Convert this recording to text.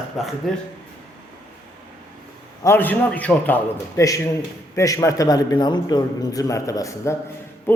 Mətbəxidir. Orijinal iki otaqlıdır. 5 mərtəbəli binanın 4-cü mərtəbəsində. Bu